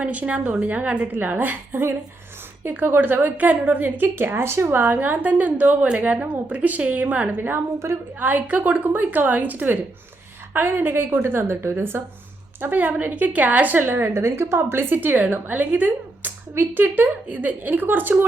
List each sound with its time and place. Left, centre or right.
0.0 s a woman's voice: right
4.8 s a woman's voice: right
7.8 s a woman's voice: right
8.2 s a woman's voice: right
14.1 s a woman's voice: right